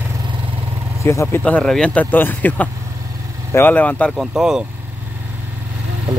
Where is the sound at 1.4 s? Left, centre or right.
Centre.